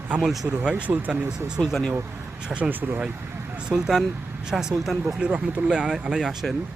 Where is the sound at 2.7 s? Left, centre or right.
Right.